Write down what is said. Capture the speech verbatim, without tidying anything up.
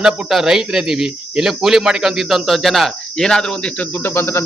ಸಣ್ಣ ಪುಟ್ಟ ರೈತರಿದ್ದೀವಿ, ಎಲ್ಲೇ ಕೂಲಿ ಮಾಡ್ಕೊಂಡಿದ್ದಂಥ ಜನ ಏನಾದರೂ ಒಂದಿಷ್ಟು ದುಡ್ಡು ಬಂದ್ರೆ.